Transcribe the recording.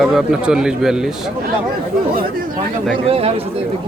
হবে আপনার 40-42। দেখেন।